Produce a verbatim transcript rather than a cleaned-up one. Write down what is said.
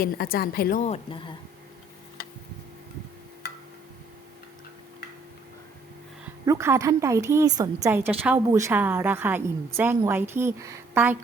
เป็นอาจารย์ไพโรจน์นะคะ ลูกค้าท่านใดที่สนใจจะเช่าบูชาราคาอิ่มแจ้งไว้ที่ใต้